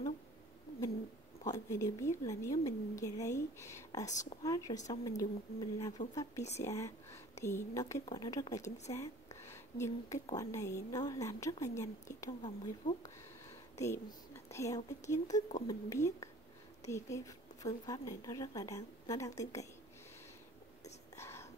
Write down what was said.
Lúc mình mọi người đều biết là nếu mình về lấy swab rồi xong mình làm phương pháp PCR thì kết quả nó rất là chính xác. Nhưng kết quả này nó làm rất là nhanh, chỉ trong vòng 10 phút. Thì theo cái kiến thức của mình biết thì cái phương pháp này nó rất là đáng tin cậy.